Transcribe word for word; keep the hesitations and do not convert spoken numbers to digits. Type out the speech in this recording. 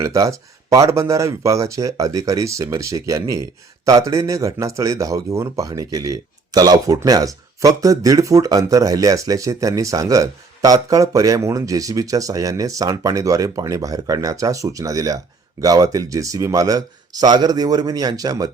मिळताच पाटबंधारा विभागाचे अधिकारी समीर शेख यांनी तातडीने घटनास्थळी धाव घेऊन पाहणी केली. तलाव फुटण्यास फक्त दीड फूट अंतर राहिले असल्याचे त्यांनी सांगत तात्काळ पर्याय म्हणून जेसीबीच्या साहाय्याने सांडपाणीद्वारे पाणी बाहेर काढण्याच्या सूचना दिल्या. गावातील जेसीबी मालक सागर देवरमीन यांच्या.